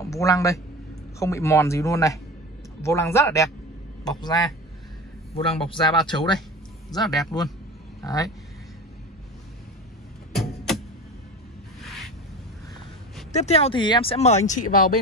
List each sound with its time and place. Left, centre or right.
0.0 s speech: centre
7.0 s a man's voice: centre
8.0 s a man's voice: centre
10.3 s vehicle: centre
13.3 s speech: left